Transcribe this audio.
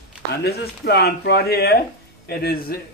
And this is plant prod here. It is